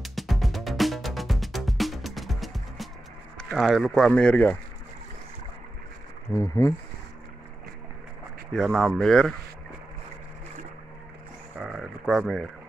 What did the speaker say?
Ai, luku a meer ya. Ya na a meer. Ai, luku a meer.